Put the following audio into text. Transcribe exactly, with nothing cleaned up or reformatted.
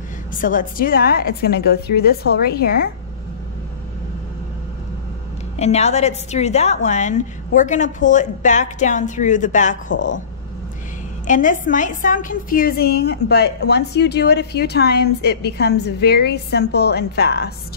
So let's do that. It's gonna go through this hole right here. And now that it's through that one, we're gonna pull it back down through the back hole. And this might sound confusing, but once you do it a few times, it becomes very simple and fast.